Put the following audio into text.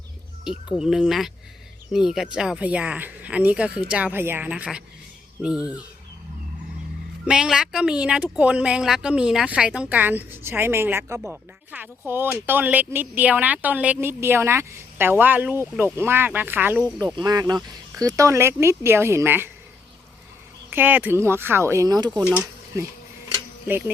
อีกกลุ่มหนึ่งนะ นี่ก็เจ้าพญา อันนี้ก็คือเจ้าพญานะคะ นี่ แมงลักก็มีนะทุกคนแมงลักก็มีนะ ใครต้องการใช้แมงลักก็บอกได้ค่ะทุกคนต้นเล็กนิดเดียวนะ ต้นเล็กนิดเดียวนะ แต่ว่าลูกดกมากนะคะ ลูกดกมากเนาะคือต้นเล็กนิดเดียวเห็นไหมแค่ถึงหัวเข่าเองเนาะทุกคนเนาะนี่เล็กนิด